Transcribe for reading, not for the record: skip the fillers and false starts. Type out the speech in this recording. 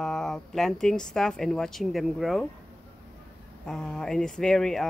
Planting stuff and watching them grow. And it's very